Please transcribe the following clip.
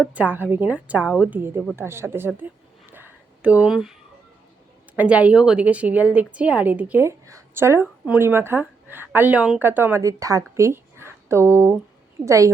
চা খাবে কিনা, চাও দিয়ে দেবো তার সাথে সাথে। তো যাই হোক, ওদিকে সিরিয়াল দেখছি আর এদিকে চলো মুড়ি মাখা আর লঙ্কা তো আমাদের থাকবেই। তো যাই হোক।